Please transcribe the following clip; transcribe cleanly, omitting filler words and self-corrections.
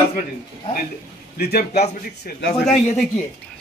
Lithium plasmatic cell बताएंगे। देखिए।